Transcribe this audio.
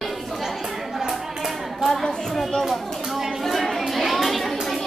Carlos es una toba.